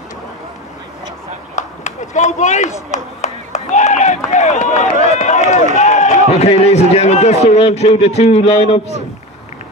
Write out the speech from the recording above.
Let's go, boys! Okay, ladies and gentlemen, just to run through the two lineups.